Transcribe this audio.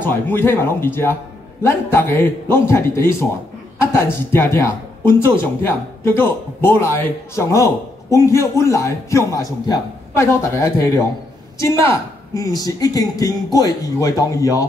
出来，媒体嘛拢伫遮，咱逐个拢徛伫第一线，啊，但是定定阮做上忝，结果无来上好，阮去阮来向嘛上忝，拜托大家爱体谅。这马毋是已经经过议会同意哦。